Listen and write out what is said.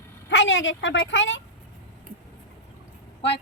খাই নে আগে, তারপরে খাই নে।